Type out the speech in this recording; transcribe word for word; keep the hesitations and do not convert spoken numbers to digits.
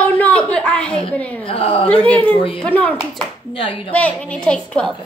No, but I hate bananas. Oh, they're good for you. But not on pizza. No, you don't. Wait, we need to take twelve.